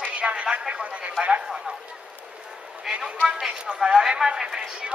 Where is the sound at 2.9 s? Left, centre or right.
Centre.